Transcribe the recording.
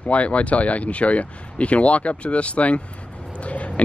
Why tell you? I can show you. You can walk up to this thing and